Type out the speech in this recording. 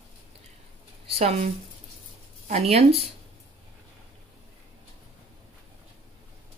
Some onions.